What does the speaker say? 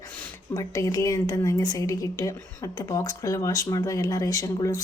But ಇರಲಿ ಅಂತ ನನಗೆ ಸೈಡಿಗೆ ಇಟ್ಟೆ. ಮತ್ತು ಬಾಕ್ಸ್ಗಳೆಲ್ಲ ವಾಶ್ ಮಾಡಿದಾಗ ಎಲ್ಲ ರೇಷನ್ಗಳು.